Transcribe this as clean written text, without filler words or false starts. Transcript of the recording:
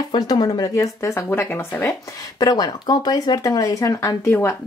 Fue el tomo número 10 de Sakura, que no se ve. Pero bueno, como podéis ver, tengo la edición antigua.